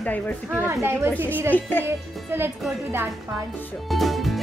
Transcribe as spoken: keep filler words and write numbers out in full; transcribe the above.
Diversity हाँ, diversity रखी है। So let's go to that part. Sure.